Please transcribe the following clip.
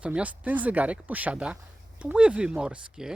Natomiast ten zegarek posiada pływy morskie.